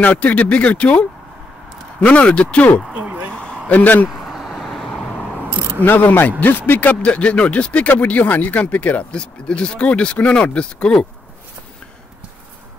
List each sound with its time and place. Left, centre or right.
0.0 s speech: left
2.9 s a sound: right
3.6 s speech: left
4.1 s vehicle: centre
5.8 s speech: left
9.1 s speech: centre